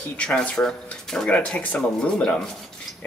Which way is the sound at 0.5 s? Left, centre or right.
Centre.